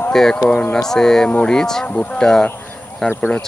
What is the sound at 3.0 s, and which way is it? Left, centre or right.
Speech, left.